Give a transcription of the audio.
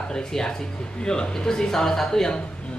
Apresiasi sih. Iyalah. Itu sih salah satu yang